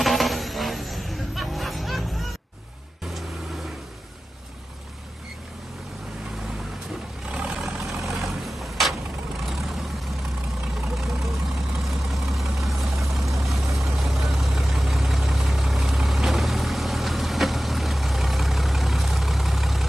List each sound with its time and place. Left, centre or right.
0.0 s vehicle: centre
7.2 s vehicle: centre
11.0 s vehicle: centre